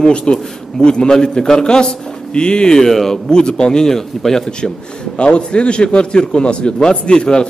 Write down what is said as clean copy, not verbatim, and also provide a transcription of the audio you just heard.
Что будет монолитный каркас и будет заполнение непонятно чем. А вот следующая квартирка у нас идет 29 квадратных.